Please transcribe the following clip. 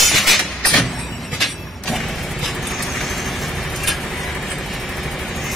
(no speech)